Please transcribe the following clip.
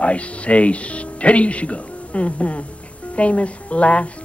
I say steady as she goes. Mm-hmm. Famous last